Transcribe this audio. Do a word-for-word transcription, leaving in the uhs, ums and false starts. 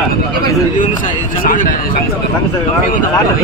இது வந்து சங்கு சக்கரம்.